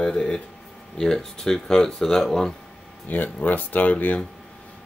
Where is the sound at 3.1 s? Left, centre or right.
Left.